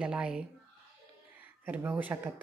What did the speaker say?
आहे. तर बघू शकता.